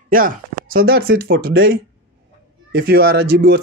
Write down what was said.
Yeah, so that's it for today. If you are a GB.